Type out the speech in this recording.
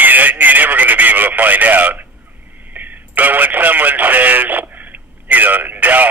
You're never going to be able to find out. But when someone says, you know, Dow